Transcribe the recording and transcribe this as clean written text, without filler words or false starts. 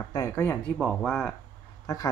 แต่ก็อย่างที่บอกว่าถ้าใคร